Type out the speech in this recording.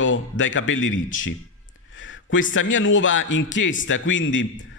Dai capelli ricci. Questa mia nuova inchiesta, quindi,